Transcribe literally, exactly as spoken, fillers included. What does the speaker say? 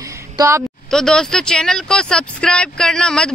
तो आप तो दोस्तों चैनल को सब्सक्राइब करना मत।